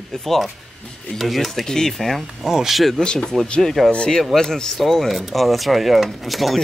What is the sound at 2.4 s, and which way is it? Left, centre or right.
Speech, centre.